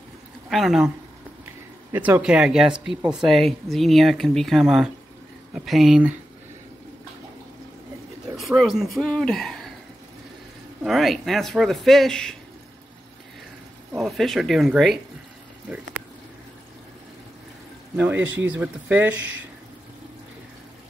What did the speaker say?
I don't know. It's okay, I guess. People say Xenia can become a pain. Get their frozen food. All right, and as for the fish, all the fish are doing great. No issues with the fish.